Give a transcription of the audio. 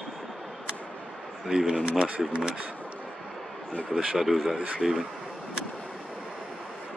Leaving a massive mess. Look at the shadows that it's leaving.